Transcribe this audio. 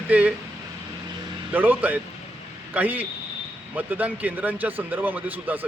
ते लढवत आहेत. काही मतदान केंद्रांच्या संदर्भामध्ये सुद्धा असं.